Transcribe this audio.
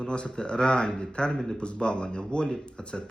Виносити реальні терміни позбавлення волі, а це